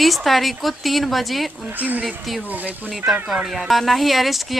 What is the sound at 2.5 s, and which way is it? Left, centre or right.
Speech, right.